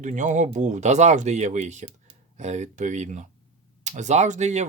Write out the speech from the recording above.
У нього був. Да, завжди є вихід, відповідно. Завжди є.